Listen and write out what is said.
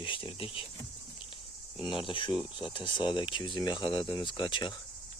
Değiştirdik. Bunlar da şu zaten sağdaki bizim yakaladığımız kaçak.